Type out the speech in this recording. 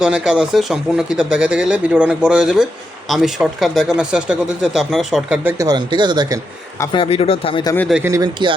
অনেক কাজ আছে, সম্পূর্ণ কিতাব দেখাতে গেলে ভিডিওটা অনেক বড় হয়ে যাবে। আমি শর্টকাট দেখানোর চেষ্টা করতেছি যাতে আপনারা শর্টকাট দেখতে পারেন, ঠিক আছে? দেখেন আপনারা ভিডিওটা থামিয়ে থামিয়ে দেখে নেবেন কি।